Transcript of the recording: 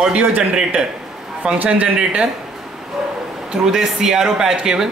Audio generator, function generator through this CRO patch cable.